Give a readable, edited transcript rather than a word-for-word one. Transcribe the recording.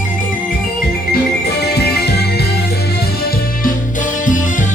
(no speech)